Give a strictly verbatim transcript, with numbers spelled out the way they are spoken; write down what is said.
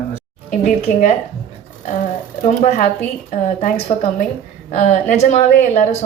எப்படி இருக்கீங்க? அஹ் ரொம்ப happy. Thanks for coming. நிஜமாவே எல்லாரும்.